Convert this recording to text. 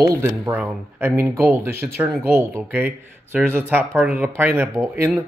Golden brown. I mean gold. It should turn gold, okay? So here's the top part of the pineapple in